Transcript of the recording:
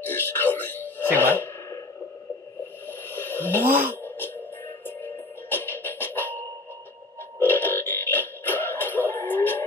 Is coming. Say what? What?